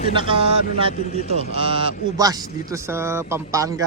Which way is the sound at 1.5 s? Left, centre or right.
Centre.